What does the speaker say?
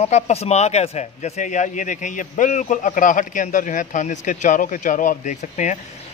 का पसमा कैसा है, जैसे या ये देखें, ये बिल्कुल अकड़ाहट के अंदर जो है थन इसके चारों के चारों आप देख सकते हैं।